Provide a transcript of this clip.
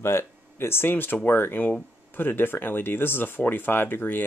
But it seems to work, and we'll put a different LED. This is a 45-degree